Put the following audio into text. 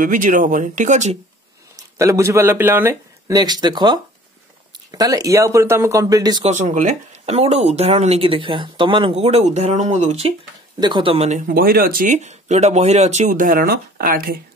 ବି zero ହବନି। ଠିକ ଅଛି, ତାହେଲେ ବୁଝିପାରିଲ ପିଲାମାନେ? ନେକ୍ସଟ ଦେଖ, ତାହେଲେ ୟା ଉପରେ ତ ଆମେ କମ୍ପ୍ଲିଟ ଡିସ୍କସନ କଲେ। ଆମେ ଗୋଟେ ଉଦାହରଣ ନେଇକି ଦେଖିବା। ତମମାନଙ୍କୁ ଗୋଟେ ଉଦାହରଣ ମୁଁ ଦଉଛି, ଦେଖ ତମମାନେ ବହିରେ ଅଛି, ଯୋଉଟା ବହିରେ ଅଛି ଉଦାହରଣ 8।